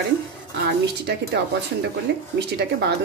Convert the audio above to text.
আর মিষ্টিটা খেতে অপছন্দ করলে মিষ্টিটাকে বাদও।